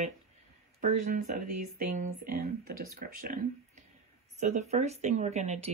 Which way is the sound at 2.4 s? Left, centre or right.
Right.